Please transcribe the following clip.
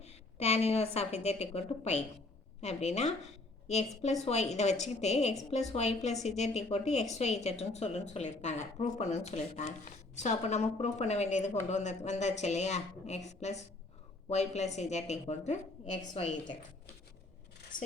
Tan inverse of z equal to pi அப்படின்னா X plus Y, இதை வச்சுக்கிட்டு x plus y plus z equal to x y இஜெட்னு சொல்லுன்னு சொல்லியிருக்காங்க, prove பண்ணுன்னு சொல்லியிருக்காங்க. ஸோ அப்போ நம்ம ப்ரூவ் பண்ண வேண்டியது கொண்டு வந்தாச்சு இல்லையா? X plus y plus z equal to x y z. So.